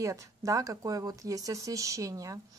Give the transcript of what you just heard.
Да, какое вот есть освещение.